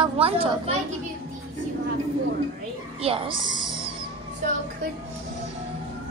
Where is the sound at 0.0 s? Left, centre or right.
Right.